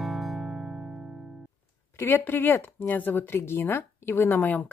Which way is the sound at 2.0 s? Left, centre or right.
Left.